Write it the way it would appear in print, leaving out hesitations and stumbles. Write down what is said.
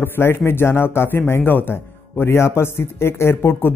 Flight में जाना काफी महंगा होता है और यहाँ पर स्थित एक एयरपोर्ट को।